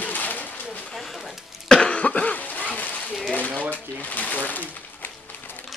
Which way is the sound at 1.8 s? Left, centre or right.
Left.